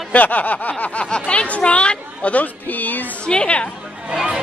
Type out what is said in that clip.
Thanks, Ron. Are those peas? Yeah.